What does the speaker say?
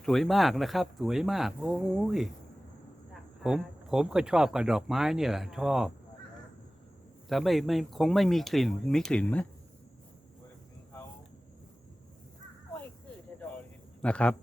สวยมากนะครับ สวยมาก โอ้ย ผมก็ชอบกับดอกไม้เนี่ยแหละชอบ แต่ไม่คงไม่มีกลิ่นมีกลิ่นไหม โอ้ยคือเธอดอก นะครับ